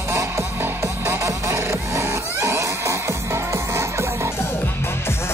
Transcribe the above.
(no speech)